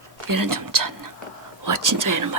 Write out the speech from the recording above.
얘는 좀 찼나? 와, 진짜 얘는.